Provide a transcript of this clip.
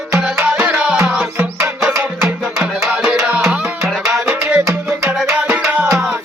కడగాలిరా, శుభ్రంగా శుభ్రంగా కడగాలిరా, కడగాలి చేతులు కడగాలిరా.